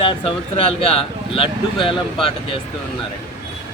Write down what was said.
6 సంవత్సరాలుగా లడ్డు వేలం పాట చేస్తూ ఉన్నారండి.